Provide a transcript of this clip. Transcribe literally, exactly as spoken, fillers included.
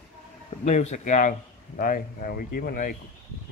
W G đây là vị trí bên đây.